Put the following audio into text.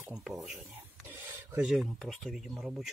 Таком положении. Хозяину просто, видимо, рабочий.